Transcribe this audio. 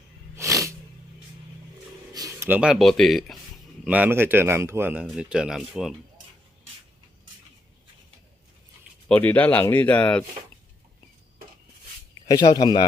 หลังบ้านปกติ มาไม่เคยเจอน้ำท่วมนะวันนี้เจอน้ำท่วม ปกติด้านหลังนี่จะ ให้เช่าทำนา